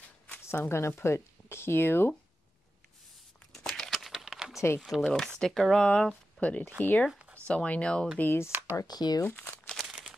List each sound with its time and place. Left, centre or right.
0.7 s speech: left
3.5 s crumpling: centre
5.0 s speech: centre
5.9 s speech: centre
7.1 s a sound: centre
7.4 s speech: centre
8.2 s speech: left
8.5 s speech: right
8.8 s speech: left
9.2 s speech: left
9.8 s a sound: centre